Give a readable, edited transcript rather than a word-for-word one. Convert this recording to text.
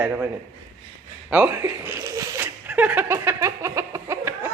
ทำไมเนี่ย เอ้า